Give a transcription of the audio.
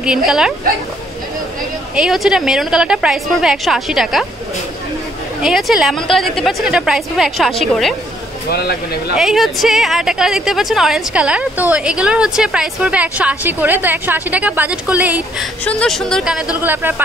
Green colour. এই হচ্ছে এটা মেরুন কালারটা, প্রাইস পড়বে 180 টাকা। এই হচ্ছে লেমন কালার দেখতে পাচ্ছেন, এটা প্রাইস পড়বে 180 করে। এই হচ্ছে আরেকটা কালার দেখতে পাচ্ছেন, অরেঞ্জ কালার। তো এগুলোর হচ্ছে প্রাইস পড়বে 180 করে। তো 180 টাকা বাজেট করলে এই সুন্দর সুন্দর কানের দুলগুলো আপনারা।